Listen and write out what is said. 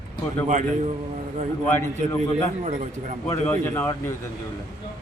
खोटं वाडी बोललं. वाडीचे लोक वडगावची ग्रामपंचायत वेगळी. वडगावच्या नावावर निवेदन देऊ लागले.